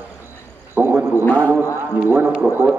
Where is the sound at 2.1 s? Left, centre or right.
Right.